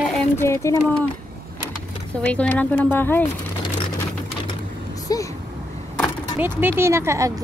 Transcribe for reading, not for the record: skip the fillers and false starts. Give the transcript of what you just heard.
MJ, tinan mo. So, uwi ko na lang to ng bahay. See. Bit-biti na kaagad.